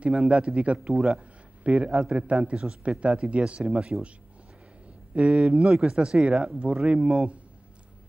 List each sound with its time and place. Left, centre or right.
0.0 s a man's voice: right
5.1 s a man's voice: right